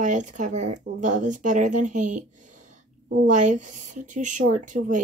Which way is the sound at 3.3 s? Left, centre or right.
Right.